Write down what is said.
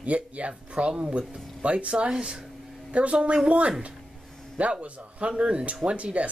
You have a problem with the bite size? There was only one! That was 120